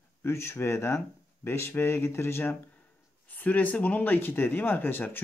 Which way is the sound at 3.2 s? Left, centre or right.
Left.